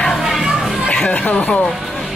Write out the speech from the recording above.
Hello.